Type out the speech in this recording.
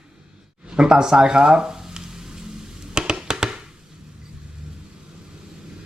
น้ำตาลทรายครับ